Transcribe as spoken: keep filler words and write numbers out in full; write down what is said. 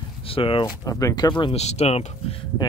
So I've been covering the stump.